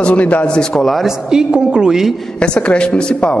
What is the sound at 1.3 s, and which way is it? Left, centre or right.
Speech, centre.